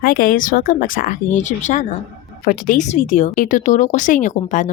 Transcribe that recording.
Hi guys! Welcome back sa aking YouTube channel. For today's video, ituturo ko sa inyo kung paano